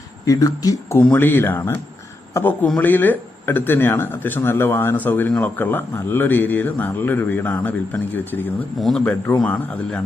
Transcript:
ഇടുക്കി കുമിളിയിലാണ്. അപ്പോൾ കുമിളിയിൽ അടുത്ത് തന്നെയാണ്. അത്യാവശ്യം നല്ല വാഹന സൗകര്യങ്ങളൊക്കെ ഉള്ള നല്ലൊരു ഏരിയയിൽ നല്ലൊരു വീടാണ് വിൽപ്പനയ്ക്ക് വെച്ചിരിക്കുന്നത്. 3 ബെഡ്റൂമാണ്. അതിൽ